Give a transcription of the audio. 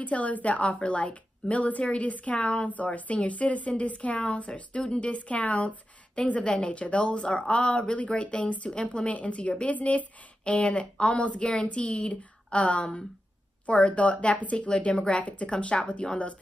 Retailers that offer like military discounts or senior citizen discounts or student discounts, things of that nature. Those are all really great things to implement into your business and almost guaranteed for that particular demographic to come shop with you on those.